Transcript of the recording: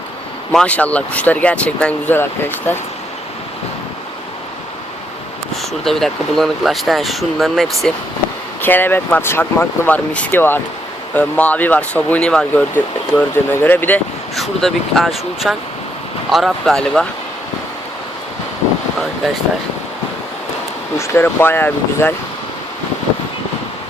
Maşallah kuşlar gerçekten güzel arkadaşlar. Şurada bir dakika bulanıklaştı. Yani şunların hepsi kelebek var, çakmaklı var, miski var, mavi var, sabuni var gördüğüme göre. Bir de şurada bir şu uçan Arap galiba. Arkadaşlar. Kuşları bayağı bir güzel.